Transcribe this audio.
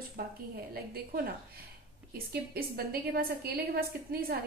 बाकी है। लाइक देखो ना, इस बंदे के पास अकेले के पास कितनी सारी।